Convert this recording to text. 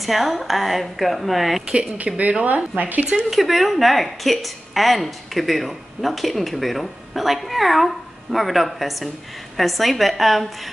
Tell I've got my kitten caboodle on. My kitten caboodle? No, kit and caboodle. Not kitten caboodle. Not like meow. More of a dog person, personally, but